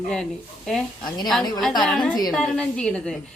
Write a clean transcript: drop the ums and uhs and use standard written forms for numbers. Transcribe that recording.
ഞാൻ. അങ്ങനെയാണ് ഇവള് തരണം ചെയ്യണത്. തരണം ചെയ്യണത്.